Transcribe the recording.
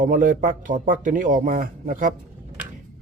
ออกมาเลยปลั๊กถอดปลั๊กตัวนี้ออกมานะครับ